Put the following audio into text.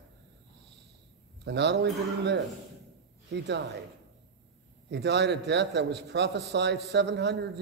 And not only did he live, he died. He died a death that was prophesied 700